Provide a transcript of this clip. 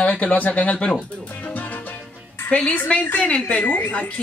Vez que lo hace acá en el Perú. Felizmente en el Perú, aquí.